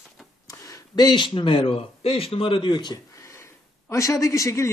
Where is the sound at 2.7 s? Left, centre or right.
Left.